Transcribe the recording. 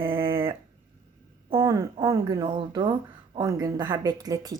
10 gün oldu. 10 gün daha bekleteceğim.